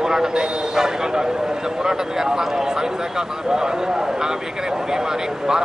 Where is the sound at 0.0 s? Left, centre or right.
Centre.